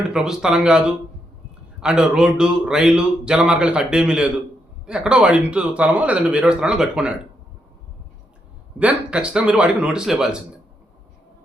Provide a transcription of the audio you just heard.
ప్రభుత్వ స్థలం కాదు, అండ్ రోడ్డు, రైలు, జలమార్గాలకు అడ్డేమీ లేదు, ఎక్కడో వాడి ఇంటి స్థలమో లేదంటే వేరే స్థలంలో కట్టుకున్నాడు. Then ఖచ్చితంగా మీరు వాడికి నోటీసులు ఇవ్వాల్సిందే.